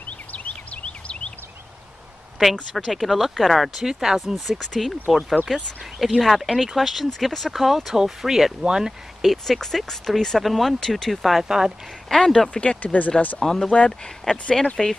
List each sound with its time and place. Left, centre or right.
0.0 s a sound: left
2.7 s speech: centre
4.5 s speech: centre
12.1 s speech: centre
12.8 s speech: left
13.4 s speech: centre
13.7 s speech: centre